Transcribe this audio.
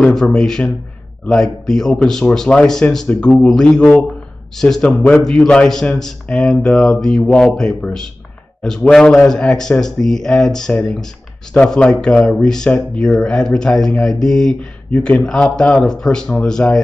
Information like the open source license, the Google legal system, WebView license, and the wallpapers, as well as access the ad settings, stuff like reset your advertising ID. You can opt out of personalized